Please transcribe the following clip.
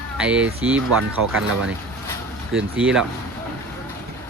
ไอ้สีบอลเข้ากันแล้ววะนี่ คืนสีแล้ว